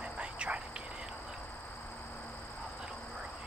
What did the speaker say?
I might try to get in a little early.